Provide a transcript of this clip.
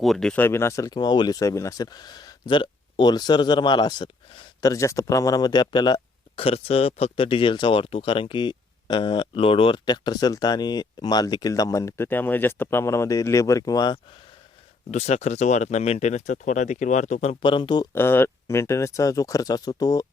कोरडी सोयाबीन असेल किंवा ओली सोयाबीन असेल, जर ओलसर जर माल असेल तर जास्त प्रमाणामध्ये आपल्याला खर्च फक्त डिझेलचा वाढतो, कारण की लोडवर ट्रॅक्टर चालतं आणि माल देखील दमाने निघतो. त्यामुळे जास्त प्रमाणामध्ये लेबर किंवा दुसरा खर्च वाढत नाही. मेंटेनन्सचा थोडा देखील वाढतो, पण परंतु मेंटेनन्सचा जो खर्च असतो तो.